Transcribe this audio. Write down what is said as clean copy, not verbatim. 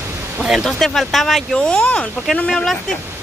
Pues entonces te faltaba yo. ¿Por qué no me hablaste?